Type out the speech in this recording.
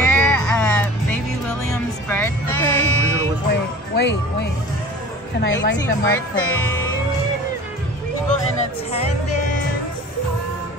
At Baby William's birthday. Wait, wait, wait. Can I light them up first? People in attendance.